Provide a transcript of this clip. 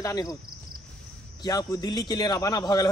नहीं हो क्या कोई दिल्ली के लिए रवाना भ गेल।